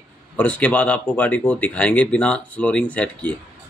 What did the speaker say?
और उसके बाद आपको गाड़ी को दिखाएंगे बिना स्लोरिंग सेट किए।